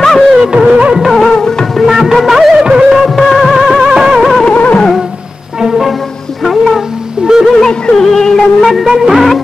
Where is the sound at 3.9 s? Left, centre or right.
Right.